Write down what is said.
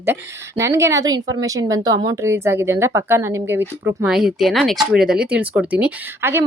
ನನಗೇನಾದರೂ ಇನ್ಫಾರ್ಮೇಷನ್ ಬಂತು, amount release ಆಗಿದೆ ಅಂದರೆ ಪಕ್ಕ ನಾನು ನಿಮಗೆ ವಿತ್ ಪ್ರೂಫ್ ಮಾಹಿತಿಯನ್ನು ನೆಕ್ಸ್ಟ್ ವೀಡಿಯೋದಲ್ಲಿ ತಿಳಿಸ್ಕೊಡ್ತೀನಿ. ಹಾಗೆ.